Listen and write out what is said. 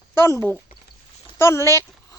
ต้นบุก ต้นเล็ก